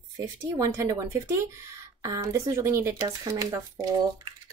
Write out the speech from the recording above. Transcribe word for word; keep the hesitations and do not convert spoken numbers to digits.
fifty, one ten to one fifty. Um, this one's really neat. It does come in the full